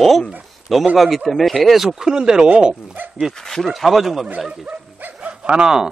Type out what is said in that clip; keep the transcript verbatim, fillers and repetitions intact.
음. 넘어가기 때문에 계속 크는 대로 음. 이게 줄을 잡아준 겁니다. 이게 하나.